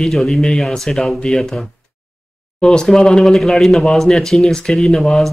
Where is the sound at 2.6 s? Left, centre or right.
Centre.